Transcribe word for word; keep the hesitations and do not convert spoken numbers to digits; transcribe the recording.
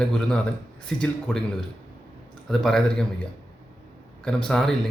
ഗുരുനാഥൻ സിജിൽ കൊടുങ്ങല്ലൂർ, അത് പറയാതിരിക്കാൻ വയ്യ. കാരണം സാറില്ലെങ്കിൽ.